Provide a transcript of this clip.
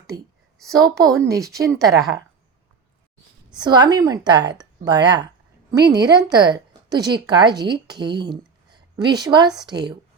सोपवून निश्चिंत राहा. स्वामी म्हणतात, बाळा, मी निरंतर तुझी काळजी घेईन. विश्वास ठेव.